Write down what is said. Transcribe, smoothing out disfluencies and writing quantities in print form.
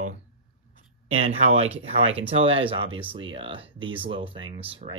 And how I can tell that is obviously these little things right.